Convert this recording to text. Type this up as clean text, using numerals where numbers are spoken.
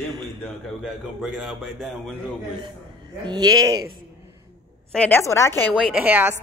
Then we done, cause we gotta come break it all back down when it's over with. Yes. Say that's what I can't wait to have.